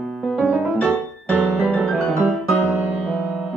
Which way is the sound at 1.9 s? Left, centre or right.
Centre.